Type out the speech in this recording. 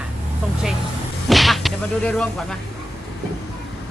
ทรงเชง มาเดี๋ยวมาดูโดยรวมก่อนมา